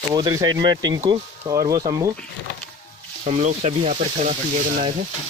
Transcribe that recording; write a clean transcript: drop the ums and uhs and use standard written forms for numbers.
वो उधर की साइड में टिंकू और वो शंभू, हम लोग सभी यहाँ पर थोड़ा एंजॉय करने आए थे।